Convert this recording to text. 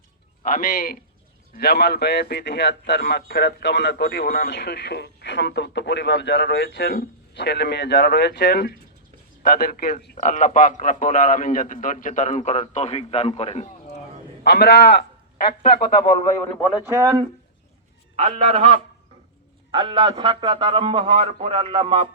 আমি জামাল ভাইয়ের বিধি আত্মার মাগফিরাত কামনা করি। ওনার সন্তপ্ত পরিবার যারা রয়েছেন, ছেলে মেয়ে যারা রয়েছেন, তাদেরকে আল্লাহ পাক রাব্বুল আলামিন যাতে ধৈর্য ধারণ করার তৌফিক দান করেন। আমরা একটা কথা বলবো, উনি বলেছেন আল্লাহর হক, আল্লাহ সাকরাত আরম্ভ হওয়ার পর আল্লাহ মাফ।